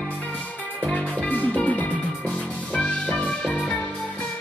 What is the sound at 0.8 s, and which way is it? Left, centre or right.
Music, centre.